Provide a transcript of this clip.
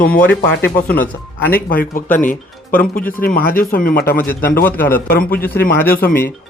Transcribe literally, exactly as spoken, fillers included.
सोमवारी पहाटेपासूनच अनेक भाविक भक्तांनी परमपूज्य श्री महादेव स्वामी मठामध्ये दंडवत घालत परमपूज्य श्री महादेव स्वामी.